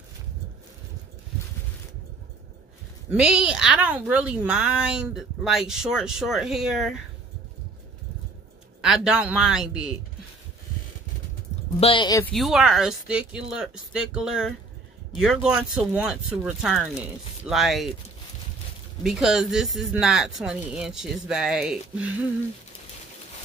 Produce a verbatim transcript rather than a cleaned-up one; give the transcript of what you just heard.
Me, I don't really mind like short, short hair. I don't mind it. But if you are a stickler, stickler, you're going to want to return this. Like, because this is not twenty inches, babe.